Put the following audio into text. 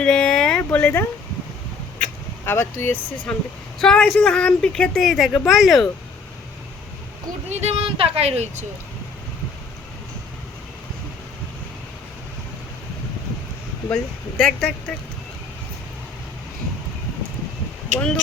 রে বলে দাও। আবার তুই এসছিস হাম্পি, সবাই শুধু হাম্পি খেতেই থাকে, বলো। কুটনিদের মতন তাকাই রয়েছো। বলে দেখ দেখ দেখ বন্ধু।